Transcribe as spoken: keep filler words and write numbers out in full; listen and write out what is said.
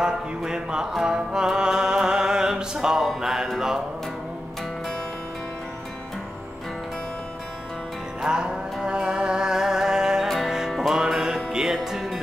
Rock you in my arms all night long. And I wanna get to